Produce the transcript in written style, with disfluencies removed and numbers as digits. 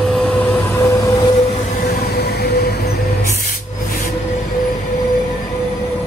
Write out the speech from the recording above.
(no speech)